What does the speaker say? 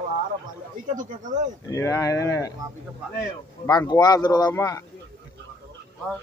Mira, van cuatro nada más.